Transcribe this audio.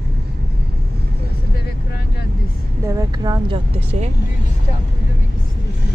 Burası Devekıran Caddesi. Devekıran Caddesi. Büyük İstanbul'da sitesi.